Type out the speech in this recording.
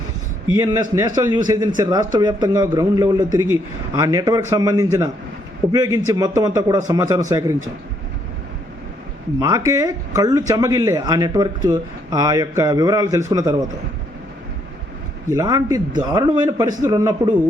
ENS national news agency రాష్ట్ర వ్యాప్తంగా ground లెవెల్లో తిరిగి ఆ నెట్వర్క్ సంబంధించిన ఉపయోగించి మొత్తం అంతా కూడా సమాచారం సేకరించాం. మాకే కళ్ళు చెమ్మగిల్లే ఆ నెట్వర్క్ ఆ యొక్క వివరాలు తెలుసుకున్న తర్వాత. ఇలాంటి దారుణమైన పరిస్థితులు ఉన్నప్పుడు.